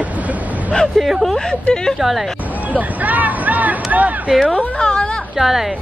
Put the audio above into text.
屌屌，再嚟呢度。屌，好難啊！再嚟。